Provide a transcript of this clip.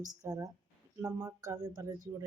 ನಮಸ್ಕಾರ. ನಮ್ಮ ಕಾವ್ಯ ಬಾಲಾಜಿ.